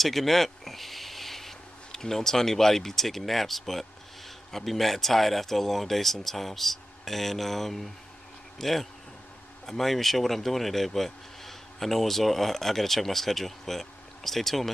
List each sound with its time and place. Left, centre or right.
0.0 s speech: centre